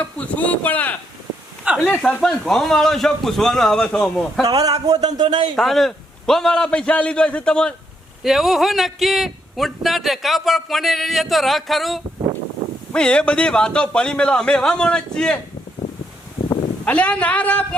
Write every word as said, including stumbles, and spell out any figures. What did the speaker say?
પૂછવું પડે. એટલે સરપંચ, ગોમ વાળો શું પૂછવાનો આવે છે અમો? તમારે આગવો ધંધો નહીં. તાને ગોમ વાળા પૈસા લીધો છે તમને. એવું હું નક્કી ઊંટના ઢેકા પર પોણી રેડીએ તો રહ ખરું. મેં એ બધી વાતો પડી મેલો, અમે એવા માણસ છીએ. અલ્યા ના રા.